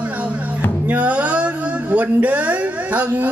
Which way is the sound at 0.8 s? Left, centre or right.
Right.